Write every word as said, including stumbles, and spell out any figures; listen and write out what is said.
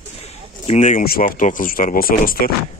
Кимде ким ушул авто кызыгуучулар болсо, достор.